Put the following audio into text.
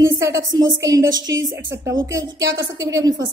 Setup small scale industries etcetera. वो क्या कर सकते हैं बेटे? अपनी।